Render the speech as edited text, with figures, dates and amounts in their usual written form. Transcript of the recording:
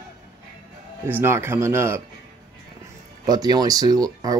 is not coming up. But the only